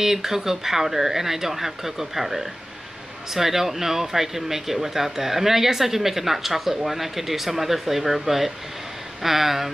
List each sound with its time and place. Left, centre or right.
0.0 s speech: centre